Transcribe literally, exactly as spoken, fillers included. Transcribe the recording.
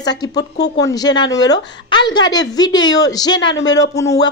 Sa ki potko konn Jena Numelo, al gade videyo Jena Numelo pou nou wè.